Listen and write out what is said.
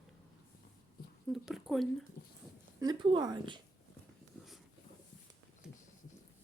Ну, прикольно. Не плач.